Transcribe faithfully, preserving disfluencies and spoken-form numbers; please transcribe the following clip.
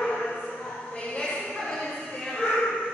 But you guys can come in and sit down.